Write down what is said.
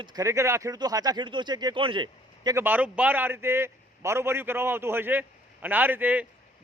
ખરેખર આ ખેડૂતો સાચા ખેડૂતો છે કે કોણ છે? કે બારોબાર આ રીતે બારોબારી કરવામાં આવતું હોય છે અને આ રીતે.